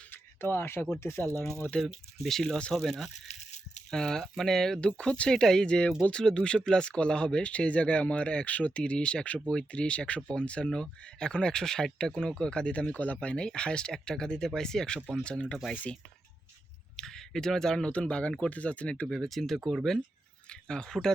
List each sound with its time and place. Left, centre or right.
0.1 s speech: left
1.8 s speech: centre
3.9 s speech: centre
4.8 s speech: centre
17.0 s speech: centre
17.9 s speech: left
19.1 s speech: centre
20.5 s speech: centre